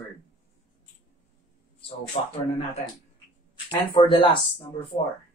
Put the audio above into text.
So, factor na natin. And for the last, number 4.